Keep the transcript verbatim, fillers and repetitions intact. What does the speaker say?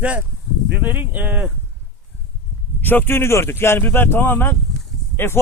Biberin e, çöktüğünü gördük. Yani biber tamamen.